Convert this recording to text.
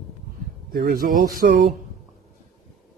There is also